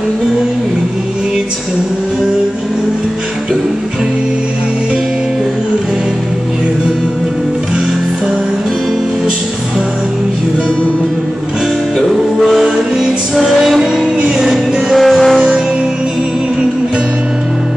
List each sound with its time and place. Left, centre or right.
12.0 s music: centre
12.6 s music: centre
14.4 s music: centre